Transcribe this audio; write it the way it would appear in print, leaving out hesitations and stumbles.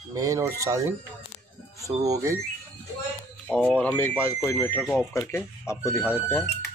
Main और charging शुरू हो गई। और हम एक बार इसको इन्वर्टर को ऑफ करके आपको दिखा देते हैं।